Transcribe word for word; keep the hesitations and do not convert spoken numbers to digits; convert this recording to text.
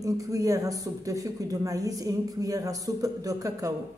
Une cuillère à soupe de fécule de maïs et une cuillère à soupe de cacao.